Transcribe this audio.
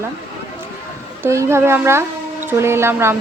তো এইভাবে আমরা চলে এলাম রাম।